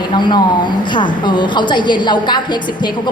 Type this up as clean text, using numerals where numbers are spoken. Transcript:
น้องๆ ค่ะ เออเขาใจเย็นเรา9 take 10 take เขาก็